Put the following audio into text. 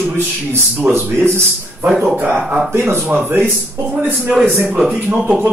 Do X duas vezes, vai tocar apenas uma vez, ou como nesse meu exemplo aqui, que não tocou.